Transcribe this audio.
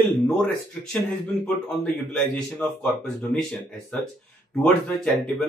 No restriction has been put on the utilization of corpus donation as such towards the charitable